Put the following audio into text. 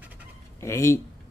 Ei.